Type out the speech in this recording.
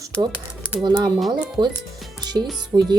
Щоб вона мала хоч 6 своїх.